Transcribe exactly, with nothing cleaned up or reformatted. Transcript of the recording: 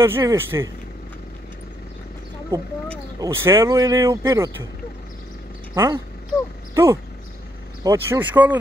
Živiš ti? U, u selu ili u Pirotu? A? Tu. Tu? Hoćeš u školu?